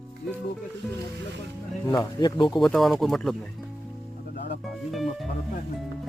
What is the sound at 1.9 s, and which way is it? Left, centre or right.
Speech, centre.